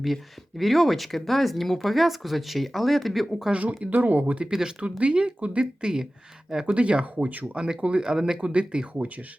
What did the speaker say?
Вірьовочки, да, зніму пов'язку з очей, але я тобі укажу і дорогу. Ти підеш туди, куди я хочу, а не куди ти хочеш.